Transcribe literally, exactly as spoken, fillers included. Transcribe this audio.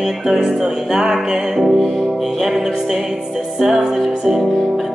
Je Toy Story laken. En jij bent nog steeds dezelfde loser. Maar